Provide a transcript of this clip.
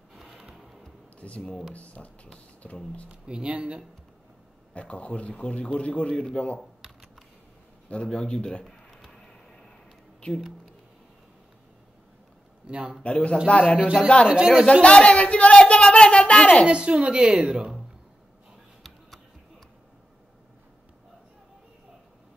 Se si muove quest'altro stronzo. Qui niente. Ecco, corri, corri, corri, corri, che dobbiamo... La dobbiamo chiudere. Chiudi. Andiamo. La devo saltare, la devo saltare, la devo saltare per sicurezza, ma per saltare! Non c'è nessuno dietro.